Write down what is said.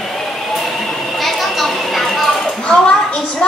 来讲讲。好啊，伊。